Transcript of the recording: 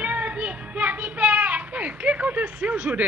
Ludi, de pé. O que aconteceu, Jurema?